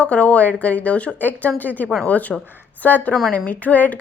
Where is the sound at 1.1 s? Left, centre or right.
Left.